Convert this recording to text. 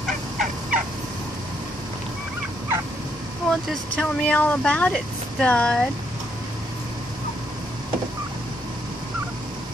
Well, just tell me all about it, stud.